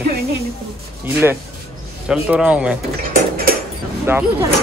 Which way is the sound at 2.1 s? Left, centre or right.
Centre.